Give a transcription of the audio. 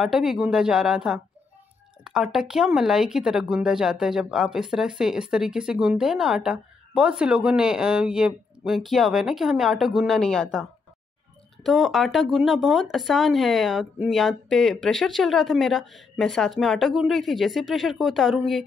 आटा भी गूंदा जा रहा था। आटा क्या मलाई की तरह गूंदा जाता है जब आप इस तरह से इस तरीके से गूंदते हैं ना आटा। बहुत से लोगों ने ये किया हुआ है ना कि हमें आटा गूंदना नहीं आता, तो आटा गूंदना बहुत आसान है। यहाँ पे प्रेशर चल रहा था मेरा, मैं साथ में आटा गूंद रही थी। जैसे प्रेशर को उतारूंगी।